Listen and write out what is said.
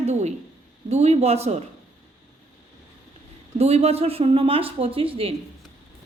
2, 2 বছর, 2 বছর 0 মাস 25 দিন।